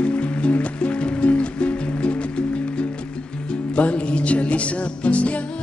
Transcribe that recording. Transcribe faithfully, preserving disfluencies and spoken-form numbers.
Balicha lisapas.